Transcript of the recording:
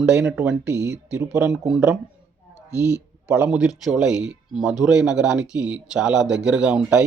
రెండైనటువంటి తిరుపరన్కుండ్రం, ఈ పళముదిర్చోళై మధురై నగరానికి చాలా దగ్గరగా ఉంటాయి.